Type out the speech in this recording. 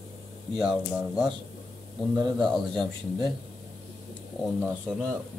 Yavrular var. Bunları da alacağım şimdi. Ondan sonra.